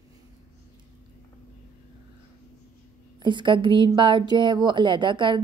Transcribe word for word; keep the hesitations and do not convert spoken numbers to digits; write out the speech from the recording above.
इसका green part जो है वो अलहदा कर।